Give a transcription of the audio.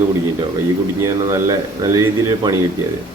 കുടുങ്ങിട്ടോ. കൈ കുടുങ്ങി നല്ല നല്ല രീതിയിൽ പണി കിട്ടിയത്.